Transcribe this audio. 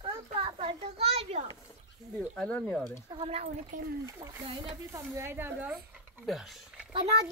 بیا، الان میاره. بیار.